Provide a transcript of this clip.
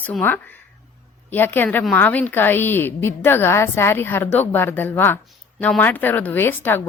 ಸುಮ. ಯಾಕೆ ಅಂದರೆ ಮಾವಿನಕಾಯಿ ಬಿದ್ದಾಗ ಸ್ಯಾರಿ ಹರಿದೋಗ್ಬಾರ್ದಲ್ವಾ, ನಾವು ಮಾಡ್ತಾ ಇರೋದು ವೇಸ್ಟ್.